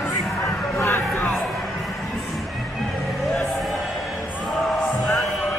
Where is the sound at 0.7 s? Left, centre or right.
Left.